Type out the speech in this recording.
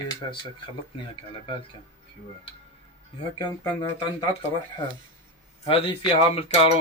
كيفاش خلطني هكا على بالك. في واحد. هكا نبقى نتعطل راح الحال. هذه فيها من ال 40.